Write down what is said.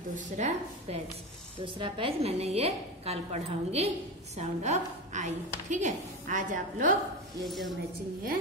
दूसरा पेज मैंने ये कल पढ़ाऊंगी, sound of आई, ठीक है। आज आप लोग ये जो मैचिंग है।